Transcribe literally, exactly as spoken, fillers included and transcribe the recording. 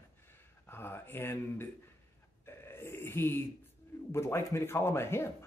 Uh, and he would like me to call him a him.